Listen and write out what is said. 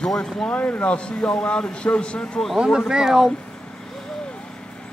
Enjoy flying, and I'll see y'all out at Show Central at On the 4:45. field.